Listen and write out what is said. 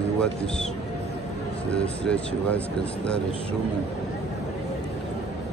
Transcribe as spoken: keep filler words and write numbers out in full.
Uvatiš se sreće vajska stare šume.